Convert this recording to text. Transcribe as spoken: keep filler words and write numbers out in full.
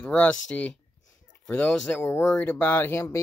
Rusty. For those that were worried about him being